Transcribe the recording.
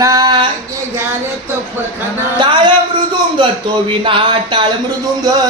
संगे घ्या रे तोफखाना. टाळ मृदुंग तो विना, टाळ मृदुंग.